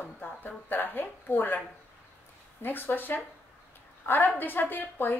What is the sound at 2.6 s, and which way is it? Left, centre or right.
Speech, left.